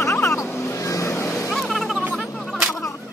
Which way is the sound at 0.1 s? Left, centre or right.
Left.